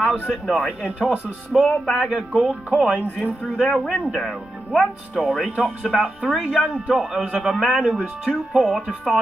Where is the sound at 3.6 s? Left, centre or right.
Centre.